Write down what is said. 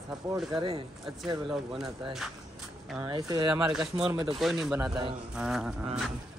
Support करें, अच्छे vlog बनाता है। हाँ, ऐसे हमारे कश्मीर में तो कोई नहीं बनाता है। हाँ।